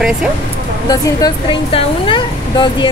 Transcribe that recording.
Precio? 230 una, 210.